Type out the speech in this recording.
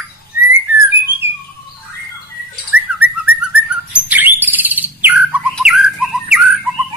(no speech)